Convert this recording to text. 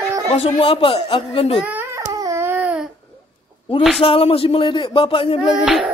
Maksudmu apa? Aku gendut? Udah salah masih meledek bapaknya bilang gendut.